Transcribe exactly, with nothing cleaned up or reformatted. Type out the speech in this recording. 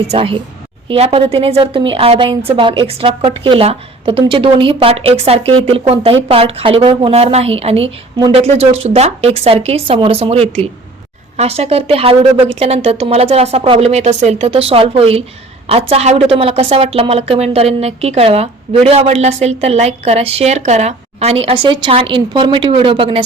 आहे. या पद्धतीने जर तुम्ही अर्धा इंच भाग एक्स्ट्रा कट केला तर तुमचे दोन्ही पार्ट एकसारखे येतील, कोणताही पार्ट खालीवर होणार नाही आणि मुंड्यातले जोडसुद्धा एकसारखे समोरासमोर येतील. आशा करते हा व्हिडिओ बघितल्यानंतर तुम्हाला जर असा प्रॉब्लेम येत असेल तर तो सॉल्व्ह होईल. आजचा हा व्हिडिओ तुम्हाला कसा वाटला मला कमेंटद्वारे नक्की कळवा. व्हिडिओ आवडला असेल तर लाईक करा, शेअर करा आणि असे छान इन्फॉर्मेटिव्ह व्हिडिओ बघण्यासाठी.